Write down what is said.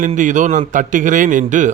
நின்று இதோ நான் தட்டுகிறேன் என்று.